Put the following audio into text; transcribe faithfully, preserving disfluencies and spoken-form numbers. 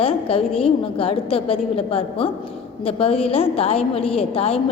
கவிதையை உனக்கு அடுத்த பதிவில் பார்ப்போம். இந்த பகுதியில் தாய்மொழியை தாய்மொழி.